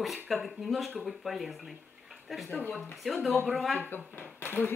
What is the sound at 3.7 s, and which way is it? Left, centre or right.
Speech, left.